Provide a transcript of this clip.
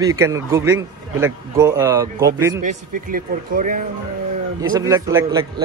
You can googling like Goblin. Specifically for Korean. Yeah, something like.